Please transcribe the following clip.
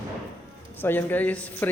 So ayan guys, free.